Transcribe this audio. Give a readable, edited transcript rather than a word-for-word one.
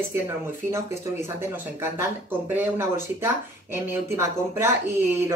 Tiernos, muy finos, que estos guisantes nos encantan. Compré una bolsita en mi última compra y